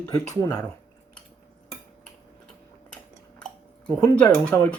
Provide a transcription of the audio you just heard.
대충은 알아. 혼자 영상을.